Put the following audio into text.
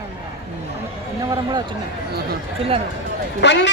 అన్నవరం కూడా వచ్చినాయి. చూడలేను.